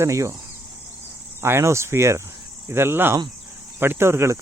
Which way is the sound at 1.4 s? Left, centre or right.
Right.